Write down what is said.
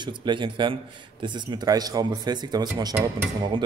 Schutzblech entfernen. Das ist mit 3 Schrauben befestigt. Da müssen wir mal schauen, ob man das nochmal runter.